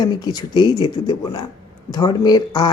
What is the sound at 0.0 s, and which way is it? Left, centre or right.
Speech, centre.